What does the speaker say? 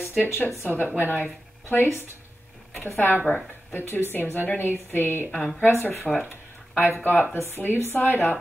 Stitch it so that when I've placed the fabric, the two seams underneath the presser foot, I've got the sleeve side up.